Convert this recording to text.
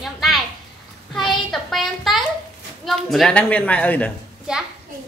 ខ្ញុំដែរហើយទៅពេលទៅខ្ញុំ ម្នាក់ហ្នឹងមានម៉ែឪដែរ ចា។